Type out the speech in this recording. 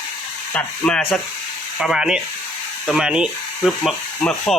ตัดมาสักประมาณนี้ ประมาณนี้ปึ๊บมาครอบ